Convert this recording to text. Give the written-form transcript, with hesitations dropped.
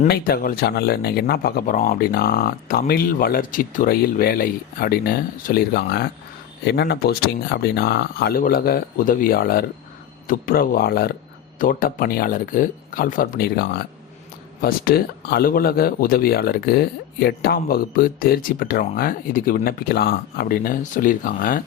அன்னை தகவல் சேனலில் இன்றைக்கி என்ன பார்க்க போகிறோம் அப்படின்னா, தமிழ் வளர்ச்சித்துறையில் வேலை அப்படின்னு சொல்லியிருக்காங்க. என்னென்ன போஸ்டிங் அப்படின்னா, அலுவலக உதவியாளர், துப்புரவாளர், தோட்டப்பணியாளருக்கு கால்ஃபார் பண்ணியிருக்காங்க. ஃபஸ்ட்டு அலுவலக உதவியாளருக்கு 8ஆம் வகுப்பு தேர்ச்சி பெற்றவங்க இதுக்கு விண்ணப்பிக்கலாம் அப்படின்னு சொல்லியிருக்காங்க.